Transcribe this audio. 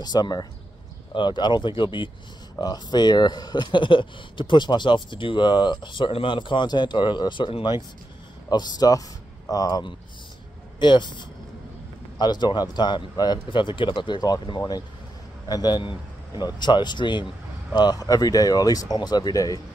Summer. I don't think it'll be fair to push myself to do a certain amount of content or a certain length of stuff if I just don't have the time, right? If I have to get up at 3 o'clock in the morning and then, you know, try to stream every day, or at least almost every day.